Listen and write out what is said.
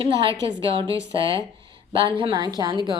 Şimdi herkes gördüyse ben hemen kendi